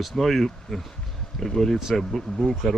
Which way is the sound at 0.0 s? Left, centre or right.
Centre.